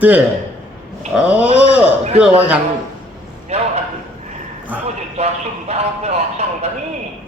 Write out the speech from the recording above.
เต้ เออ คือว่ากัน เดี๋ยวผู้สิจอดซุ่มไปเอาไปออกช่องตอนนี้